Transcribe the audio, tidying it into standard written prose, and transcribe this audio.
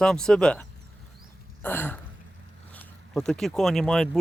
Сам себе. Отакі коні мають бути.